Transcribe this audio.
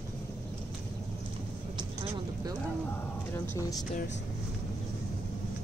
Climb on the building? I don't see any stairs.